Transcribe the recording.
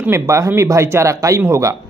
में बाहमी भाईचारा कायम होगा।